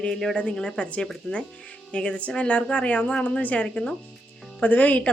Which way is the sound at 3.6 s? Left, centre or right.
Centre.